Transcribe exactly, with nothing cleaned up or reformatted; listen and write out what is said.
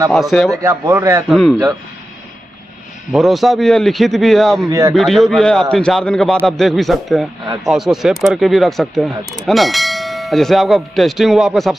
और सेव क्या बोल रहे हैं तो भरोसा भी है, लिखित भी है, वीडियो भी है, आप तीन चार दिन के बाद आप देख भी सकते हैं। और उसको सेव करके भी रख सकते हैं, है ना। जैसे आपका टेस्टिंग हुआ, आपका सब।